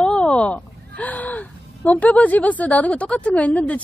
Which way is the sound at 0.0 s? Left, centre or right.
Centre.